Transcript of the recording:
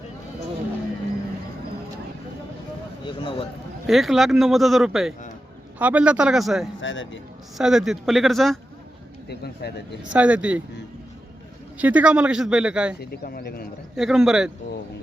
1.90. 1,90,000 रुपये. हा बैल दाताला कसा आहे? सायदा ते. सायदातीत. पलीकडचा? ते पण सायदा ते. सायदाती. शेती कामाला कशात बैल काय? शेती कामाला एक नंबर आहे. एक नंबर आहेत. हो.